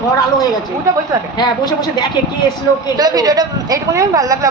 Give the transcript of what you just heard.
ঘর আলো হয়ে গেছে। ওটা বসে থাকে। হ্যাঁ, বসে বসে দেখে কে এসলো কে। চলো, ভিডিওটা এইটুকুনি, ভালো লাগলে।